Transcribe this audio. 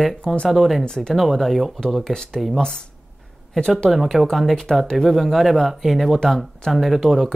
コンサドーレについての話題をお届けしています。ちょっとでも共感できたという部分があれば、いいねボタン、チャンネル登録。